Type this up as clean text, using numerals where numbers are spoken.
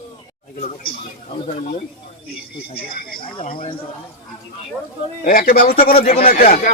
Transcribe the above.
এই একটা ব্যবস্থা করো, যে কোনো একটা।